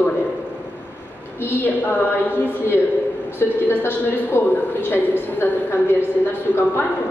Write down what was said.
И если все-таки достаточно рискованно включать оптимизатор конверсии на всю кампанию,